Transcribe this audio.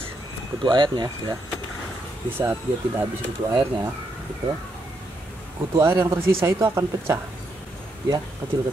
Kutu airnya ya, di saat dia tidak habis kutu airnya gitu, kutu air yang tersisa itu akan pecah ya, kecil-kecil.